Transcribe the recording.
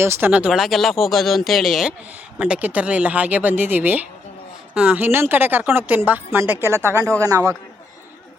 ದೇವಸ್ಥಾನದ ಒಳಗೆಲ್ಲ ಹೋಗೋದು ಅಂತೇಳಿ ಮಂಡಕ್ಕಿ ತರಲಿಲ್ಲ, ಹಾಗೆ ಬಂದಿದ್ದೀವಿ. ಹಾಂ, ಇನ್ನೊಂದು ಕಡೆ ಕರ್ಕೊಂಡು ಹೋಗ್ತೀನಿ ಬಾ, ಮಂಡಕ್ಕೆಲ್ಲ ತಗೊಂಡು ಹೋಗೋಣ ಅವಾಗ.